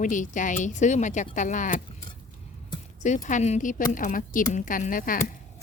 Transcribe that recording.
ดีใจซื้อมาจากตลาด ซื้อพันธุ์ที่เพิ่นเอามากินกันนะคะ